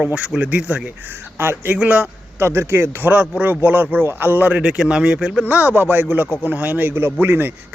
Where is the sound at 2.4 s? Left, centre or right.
Right.